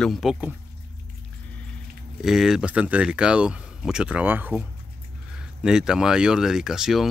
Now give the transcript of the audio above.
Un poco. Es bastante delicado, mucho trabajo, necesita mayor dedicación.